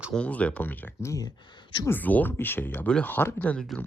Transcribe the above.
Çoğunuz da yapamayacak. Niye? Çünkü zor bir şey ya. Böyle harbiden de diyorum.